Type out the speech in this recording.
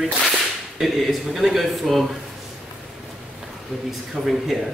It is, we're going to go from where he's covering here.